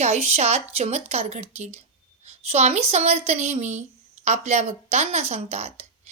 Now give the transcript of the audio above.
आयुष्यात चमत्कार घडतील. स्वामी समर्थ नेहमी आपल्या भक्तांना सांगतात.